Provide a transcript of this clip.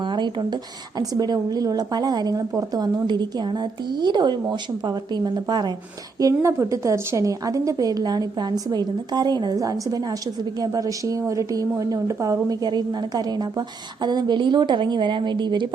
മാറിയിട്ടുണ്ട്. അൻസിബയുടെ ഉള്ളിലുള്ള പല കാര്യങ്ങളും പുറത്ത് വന്നുകൊണ്ടിരിക്കുകയാണ്. അത് തീരെ ഒരു മോശം പവർ ടീം എന്ന് പറയാം. എണ്ണ പൊട്ടി തെറിച്ചനെ അതിന്റെ പേരിലാണ് ഇപ്പോൾ അൻസിബ ഇരുന്ന് കരയണത്. അൻസിബനെ ആശ്വസിപ്പിക്കാൻ ഇപ്പോൾ ഋഷിയും ഒരു ടീമും തന്നെ ഉണ്ട്. പവർ റൂമിൽ കയറിയിരുന്നാണ് കരയണത്. അപ്പോൾ അതൊന്ന് വെളിയിലോട്ട് ഇറങ്ങി വരാൻ വേണ്ടി ഇവർ